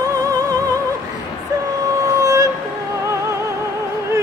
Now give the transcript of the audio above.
Sancta.